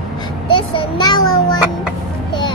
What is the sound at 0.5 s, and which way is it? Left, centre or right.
A child's voice, centre.